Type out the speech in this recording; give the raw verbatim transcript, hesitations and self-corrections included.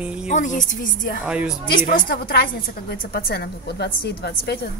Он есть везде. Здесь просто вот разница, как говорится, по ценам. Вот двадцать девять, двадцать пять.